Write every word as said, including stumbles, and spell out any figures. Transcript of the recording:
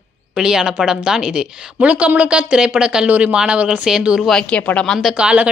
வெளியான படம் தான் இது. முழுக்க முழுக்க திரைப்பட கல்லூரி மாணவர்கள் சேர்ந்து உருவாக்கிய படம். அந்த காலகட்ட.